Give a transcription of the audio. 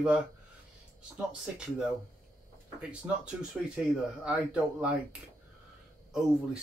It's not sickly though. It's not too sweet either. I don't like overly